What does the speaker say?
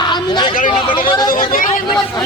আমি।